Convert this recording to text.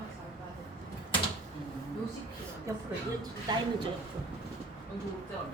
잘 받은 요식 옆으로, 나 있는 쪽 옆으로.